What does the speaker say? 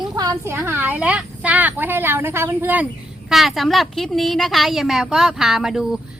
ทิ้งความเสียหายและซากไว้ให้เรานะคะเพื่อนๆค่ะสำหรับคลิปนี้นะคะเยายแมวก็พามาดู